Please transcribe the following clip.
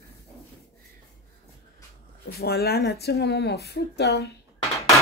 Voilà, natie mwa mafuta.